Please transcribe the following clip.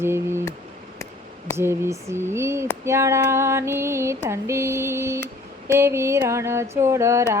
જેવી શિયાળાની ઠંડી એવી રણછોડ.